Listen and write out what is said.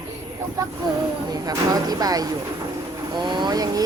นี่ครับเขาอธิบายอยู่ อ๋อ อย่างนี้